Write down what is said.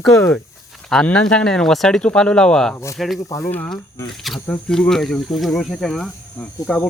अण्णान सांगणे वसाडीचो पालो लावा. वसाडीचो पालो ना, हातात चुरगळायचो, तो जो रोस येता ना तो.